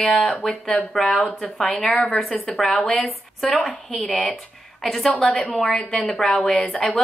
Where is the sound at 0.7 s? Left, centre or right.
Centre.